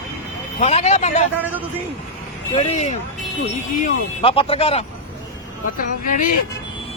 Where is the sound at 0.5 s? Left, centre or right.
Left.